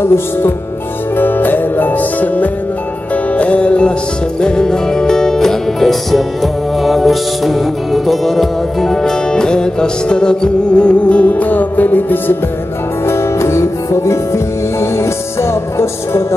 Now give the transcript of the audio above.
Άλλους τόπους, έλα σε μένα, έλα σε μένα. Κι αν πέσει απάνω σου το βράδυ με τα αστέρα του τα πελυπισμένα, μη φοβηθείς απ' το σκοτάδι.